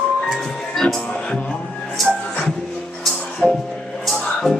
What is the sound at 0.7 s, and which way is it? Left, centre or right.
Music, centre.